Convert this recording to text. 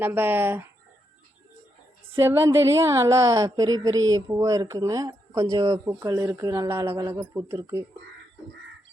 நம்ம செவ்வந்திலையும் நல்லா பெரிய பெரிய பூவாக இருக்குங்க. கொஞ்சம் பூக்கள் இருக்குது, நல்லா அழகழகாக பூத்துருக்கு.